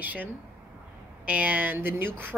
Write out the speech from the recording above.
And the new